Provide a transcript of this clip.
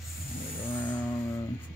Around.